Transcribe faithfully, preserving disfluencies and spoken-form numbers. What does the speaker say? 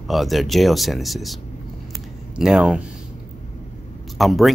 uh, their jail sentences. Now, I'm bringing